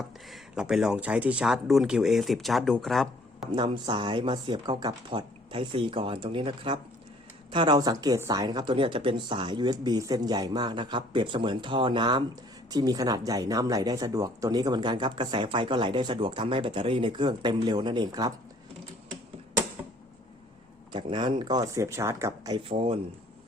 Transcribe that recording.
เราไปลองใช้ที่ชาร์จรุ่น QA10 ชาร์จดูครับนำสายมาเสียบเข้ากับพอร์ต Type C ก่อนตรงนี้นะครับ ถ้าเราสังเกตสายนะครับ ตัวนี้จะเป็นสาย USB เส้นใหญ่มากนะครับ เปรียบเสมือนท่อน้ำที่มีขนาดใหญ่น้ำไหลได้สะดวก ตัวนี้ก็เหมือนกันครับ กระแสไฟก็ไหลได้สะดวกทำให้แบตเตอรี่ในเครื่องเต็มเร็วนั่นเองครับ จากนั้นก็เสียบชาร์จกับ iPhone